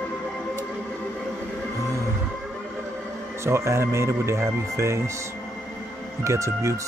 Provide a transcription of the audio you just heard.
So animated with the happy face. It gets a beaut.